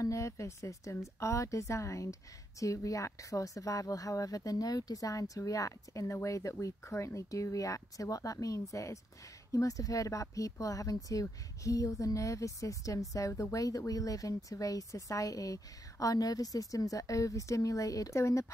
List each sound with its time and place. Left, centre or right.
0.0 s a woman's voice: left